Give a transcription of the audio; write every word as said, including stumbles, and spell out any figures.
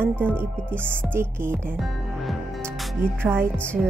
Until if it is sticky, then you try to.